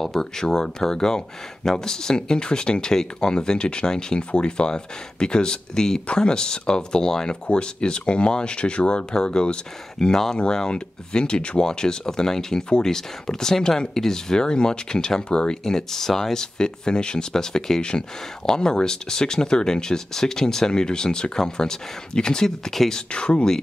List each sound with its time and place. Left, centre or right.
0.0 s speech: centre
15.6 s speech: centre
23.1 s speech: left